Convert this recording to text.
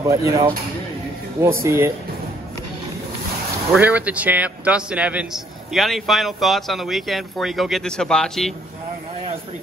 But, you know, we'll see it. We're here with the champ, Dustin Evans. You got any final thoughts on the weekend before you go get this hibachi? Yeah, it was pretty.